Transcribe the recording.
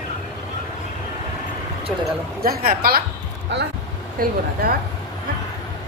চলে গেল। যা, হ্যাঁ, পালা পালা, ফেলবো না, যা।